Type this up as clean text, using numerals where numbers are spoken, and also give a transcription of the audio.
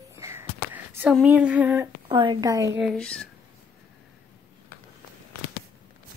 So me and her are dieters.